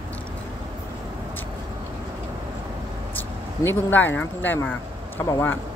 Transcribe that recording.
นี่เพิ่งได้นะเพิ่งได้มาเขาบอกว่า